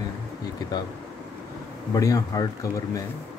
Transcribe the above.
ये किताब बढ़िया हार्ड कवर में है।